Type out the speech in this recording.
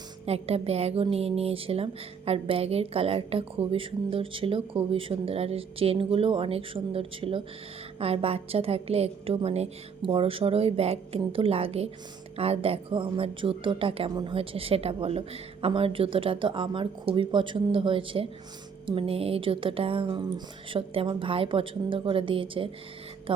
একটা ব্যাগও নিয়ে নিয়েছিলাম। আর ব্যাগের কালারটা খুবই সুন্দর ছিল, খুবই সুন্দর। আর চেনগুলোও অনেক সুন্দর ছিল। আর বাচ্চা থাকলে একটু মানে বড় সড়োই ব্যাগ কিন্তু লাগে। আর দেখো আমার জুতোটা কেমন হয়েছে সেটা বলো। আমার জুতোটা তো আমার খুবই পছন্দ হয়েছে। মানে এই জুতোটা সত্যি আমার ভাই পছন্দ করে দিয়েছে। তো।